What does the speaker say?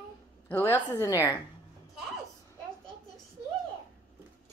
Who else is in there? Yes, there's here.